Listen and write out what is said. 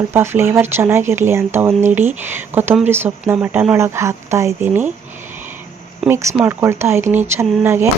ಸ್ವಲ್ಪ ಫ್ಲೇವರ್ ಚೆನ್ನಾಗಿರಲಿ ಅಂತ ಒಂದು ಇಡೀ ಕೊತ್ತಂಬರಿ ಸೊಪ್ಪನ್ನ ಮಟನ್ ಒಳಗೆ ಹಾಕ್ತಾ ಇದ್ದೀನಿ. ಮಿಕ್ಸ್ ಮಾಡ್ಕೊಳ್ತಾ ಇದ್ದೀನಿ ಚೆನ್ನಾಗೆ.